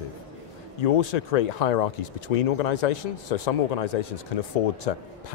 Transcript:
You also create hierarchies between organizations, so some organizations can afford to